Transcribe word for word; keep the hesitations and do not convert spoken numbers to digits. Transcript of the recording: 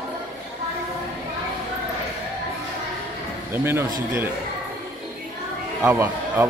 Let me know if she did it. Ava, Ava.